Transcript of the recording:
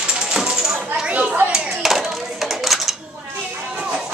Freezer.